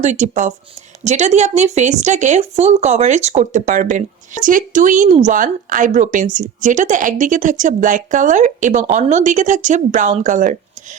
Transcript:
দুইটি পাফ, যেটা দিয়ে আপনি ফেসটাকে ফুল কভারেজ করতে পারবেন। আছে 2 in 1 eyebrow pencil, যেটাতে একদিকে থাকছে ব্ল্যাক কালার এবং অন্যদিকে থাকছে ব্রাউন কালার।